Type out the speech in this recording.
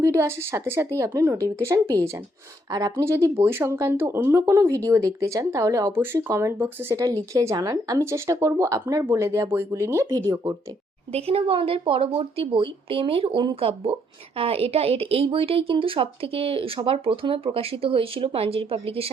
Video আসার সাথে সাথেই আপনি নোটিফিকেশান পেয়ে যান। আর আপনি যদি বই সংক্রান্ত অন্য কোনো ভিডিও দেখতে চান, তাহলে অবশ্যই কমেন্ট বক্সে সেটা লিখে জানান। আমি চেষ্টা করব আপনার বলে দেওয়া বইগুলি নিয়ে ভিডিও করতে। দেখে নেবো আমাদের পরবর্তী বই প্রেমের অনুকাব্য। এই বইটাই কিন্তু সব থেকে সবার প্রথমে প্রকাশিত হয়েছিল পাঞ্জেরি পাবলিকেশন।